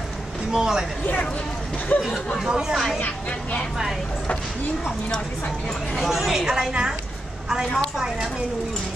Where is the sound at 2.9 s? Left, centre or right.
Left.